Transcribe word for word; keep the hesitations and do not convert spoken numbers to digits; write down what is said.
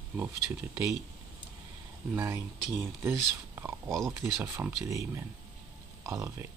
Move to the date nineteenth. This, all of these are from today, man. All of it.